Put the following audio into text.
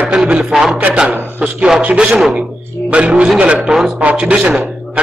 Metal will form cation, तो उसकी oxidation होगी by losing electrons, oxidation है।